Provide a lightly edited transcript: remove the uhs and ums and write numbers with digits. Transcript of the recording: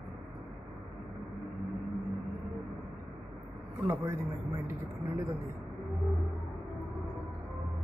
ఇప్పుడు నా పోయేది మా ఇంటికి 12 అవుతుంది.